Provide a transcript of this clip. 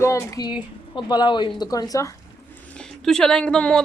Gołąbki odwalały im do końca. Tu się lęgną młode.